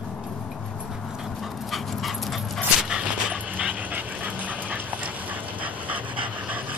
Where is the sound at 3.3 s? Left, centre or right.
Right.